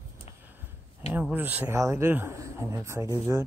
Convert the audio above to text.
And we'll just see how they do. And if they do good,